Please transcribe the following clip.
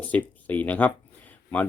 64 นะครับ มา